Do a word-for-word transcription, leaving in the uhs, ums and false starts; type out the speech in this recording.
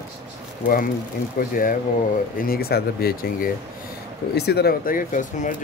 वो हम इनको जो है वो इन्हीं के साथ बेचेंगे। तो इसी तरह होता है कि कस्टमर।